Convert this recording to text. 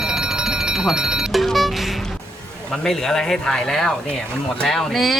มันไม่เหลืออะไรให้ถ่ายแล้วเนี่ยมันหมดแล้วนี่